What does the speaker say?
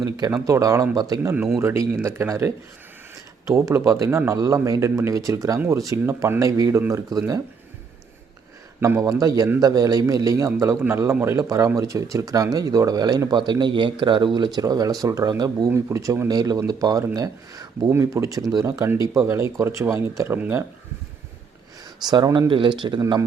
கிணத்தோட ஆழம் பார்த்திங்கன்னா 100 அடிங்க இந்த கிணறு. தோப்பில் பார்த்திங்கன்னா நல்லா மெயின்டைன் பண்ணி வச்சுருக்குறாங்க. ஒரு சின்ன பண்ணை வீடு ஒன்று இருக்குதுங்க. நம்ம வந்தால் எந்த வேலையுமே இல்லைங்க. அந்தளவுக்கு நல்ல முறையில் பராமரித்து வச்சுருக்குறாங்க. இதோட விலைன்னு பார்த்தீங்கன்னா ஏக்கர் 60 லட்ச ரூபா விலை சொல்கிறாங்க. பூமி பிடிச்சவங்க நேரில் வந்து பாருங்கள். பூமி பிடிச்சிருந்ததுன்னா கண்டிப்பாக விலையை குறைச்சி வாங்கி தர்றோமுங்க. சரவணன் ரியல் எஸ்டேட்டுங்க. நம்ம.